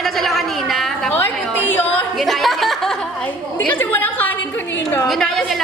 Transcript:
Na sila kanina. Tapos ngayon, Oy, puti yun. Ginaya nila. Hindi kasi walang kanin kanina. Ginaya nila.